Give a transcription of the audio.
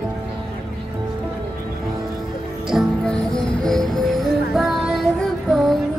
Down by the river, by the boat.